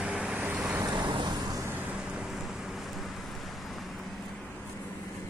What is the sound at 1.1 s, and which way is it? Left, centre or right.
Vehicle, right.